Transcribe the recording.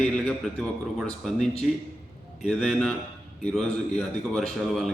ప్రతి ఒక్కరూ కూడా స్పందించి ఏదైనా ఈరోజు ఈ అధిక వర్షాల వల్ల.